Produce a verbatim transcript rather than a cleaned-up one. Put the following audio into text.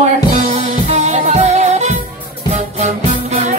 That's all I got.